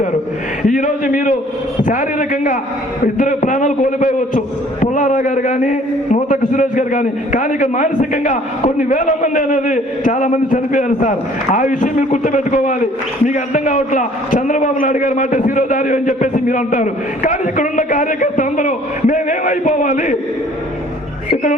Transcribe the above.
ఈ రోజు మీరు శారీరకంగా ఇద్దరు ప్రాణాలు కోల్పోయవచ్చు, పుల్లారావు గారు కానీ నూతక్కి సురేష్ గారు కానీ, కానీ ఇక్కడ మానసికంగా కొన్ని వేల మంది అనేది చాలా మంది చనిపోయారు సార్. ఆ విషయం మీరు గుర్తుపెట్టుకోవాలి. మీకు అర్థం కావట్లా, చంద్రబాబు నాయుడు గారి మాట శిరోధార్యం అని చెప్పేసి మీరు అంటారు, కానీ ఇక్కడున్న కార్యకర్త అందరూ మేమేమైపోవాలి? ఇక్కడ.